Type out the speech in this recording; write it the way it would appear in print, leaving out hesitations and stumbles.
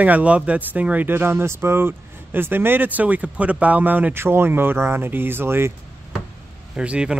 Thing I love that Stingray did on this boat is they made it so we could put a bow-mounted trolling motor on it easily. There's even